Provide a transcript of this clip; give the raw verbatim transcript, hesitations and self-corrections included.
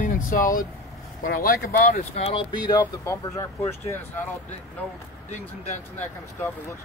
And solid. What I like about it, it's not all beat up. The bumpers aren't pushed in. It's not all ding, no dings and dents and that kind of stuff. It looks